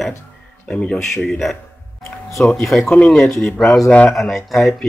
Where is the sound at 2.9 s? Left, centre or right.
Left.